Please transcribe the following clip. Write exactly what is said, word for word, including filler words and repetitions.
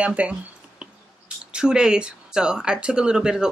Damn thing. Two days. So I took a little bit of the